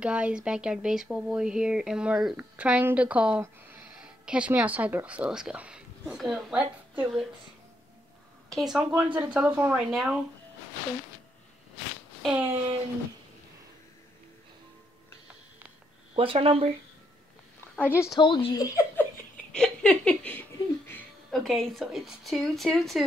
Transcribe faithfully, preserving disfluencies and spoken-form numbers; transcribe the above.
Guys, Backyard Baseball Boy here, and we're trying to call Catch Me Outside Girl, so let's go. Okay. So let's do it. Okay, so I'm going to the telephone right now. Okay. And what's her number? I just told you. Okay, so it's two two two.